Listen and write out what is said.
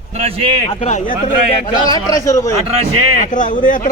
1500. 11, 15, 51, 1800 रुपये. 1800. 11 उद्या.